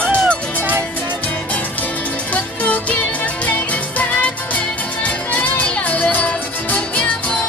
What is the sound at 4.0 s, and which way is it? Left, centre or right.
Music, left.